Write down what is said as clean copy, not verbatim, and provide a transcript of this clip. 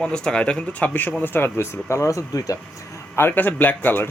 টাকা। এটা কিন্তু 2650 টাকার ড্রেস ছিল। কালার আছে দুইটা। আরেকটা আছে ব্ল্যাক কালার।